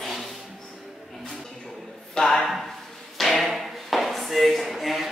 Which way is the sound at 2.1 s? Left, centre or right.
Centre.